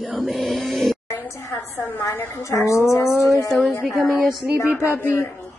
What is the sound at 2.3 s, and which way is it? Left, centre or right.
Speech, left.